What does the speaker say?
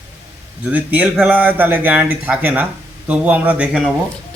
যদি তেল ফেলা হয় তাহলে গ্যারান্টি থাকে না, তবু আমরা দেখে নেব।